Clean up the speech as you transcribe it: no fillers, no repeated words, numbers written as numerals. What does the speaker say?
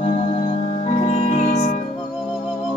Kristo.